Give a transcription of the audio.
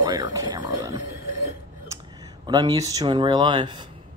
Lighter camera than what I'm used to in real life.